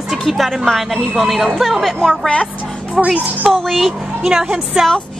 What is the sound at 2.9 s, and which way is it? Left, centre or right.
Speech, centre.